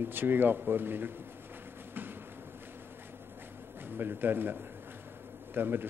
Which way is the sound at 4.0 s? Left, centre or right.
Right.